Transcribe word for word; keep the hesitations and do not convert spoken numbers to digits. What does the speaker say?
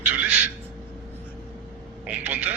Natürlich. Un.